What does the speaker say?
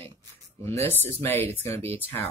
When this is made, it's going to be a tower.